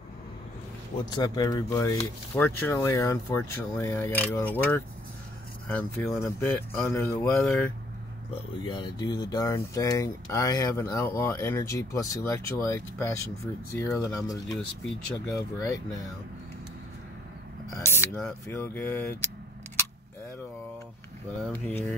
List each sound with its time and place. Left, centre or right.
1.1 s speech: centre
7.3 s speech: centre
8.6 s speech: centre
15.7 s speech: centre
17.6 s speech: centre
21.5 s speech: centre